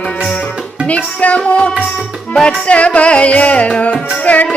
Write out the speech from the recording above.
నిక్కము బట్ట బయలొక్కటి.